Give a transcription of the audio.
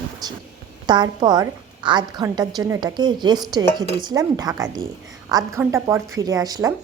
নিচ্ছি। তারপর আধ ঘন্টার জন্য এটাকে রেস্টে রেখে দিয়েছিলাম ঢাকা দিয়ে। আধ ঘন্টা পর ফিরে আসলাম।